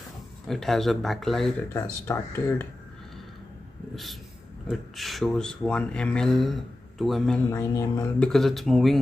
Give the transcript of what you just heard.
It has a backlight. It has started. It shows 1 ml, 2 ml, 9 ml, because it's moving.